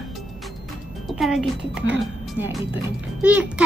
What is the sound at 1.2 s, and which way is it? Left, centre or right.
Child singing, centre.